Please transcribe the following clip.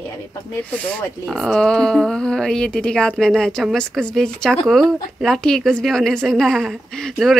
अभी पकने तो दो एटलीस्ट। ओ, ये दीदी का हाथ में ना चम्मच कुछ भी, चाकू, लाठी कुछ भी होने से ना दूर।